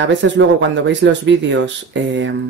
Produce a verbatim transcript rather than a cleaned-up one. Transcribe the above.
A veces luego cuando veis los vídeos eh,